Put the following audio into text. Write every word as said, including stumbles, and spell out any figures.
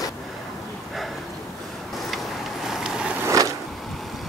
(no speech)